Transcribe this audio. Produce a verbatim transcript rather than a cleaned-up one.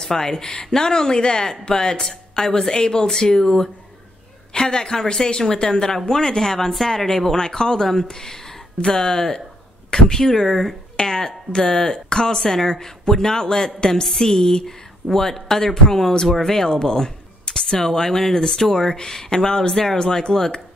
Not only that, but I was able to have that conversation with them that I wanted to have on Saturday, but when I called them, the computer at the call center would not let them see what other promos were available. So I went into the store, and while I was there, I was like, look,